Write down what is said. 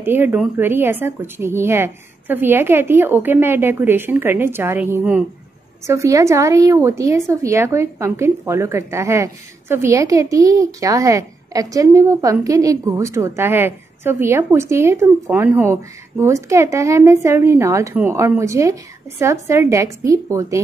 है don't worry, ऐसा कुछ नहीं है। सोफिया कहती है ओके, मैं डेकोरेशन करने जा रही हूँ। सोफिया जा रही होती है। सोफिया को एक पंपकिन फॉलो करता है। सोफिया कहती है ये क्या है? एक्चुअल में वो पंपकिन एक घोस्ट होता है। सोफिया पूछती है तुम कौन हो? घोस्ट कहता है मैं सर रिनाल्ड हूँ और मुझे सब सर डेक्स भी बोलते।